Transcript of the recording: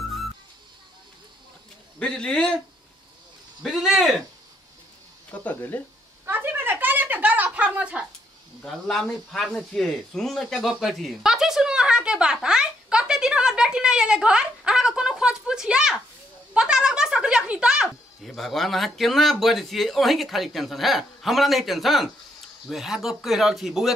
बिजली बिजली कतऽ गेलै? कथी भेलै? काल्हि एते गला फाड़ने छै। गल्ला नहि फाड़ने छियै, सुनू ने एकटा गप कहै छी। कथी सुनू अहाँके बात? आँय, कते दिन हमर बेटी नहि एलै घर, अहाँके कोनो खोज पूछिया पता लगबा सकली अखनी तक? हे भगवान, अहाँ केना बजै छियै? अहीँके खाली टेंशन है, हमरा नहि टेंशन। वएह गप कहि रहल छी बौआ।